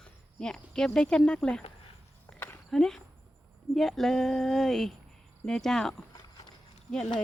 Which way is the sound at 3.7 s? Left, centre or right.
Centre.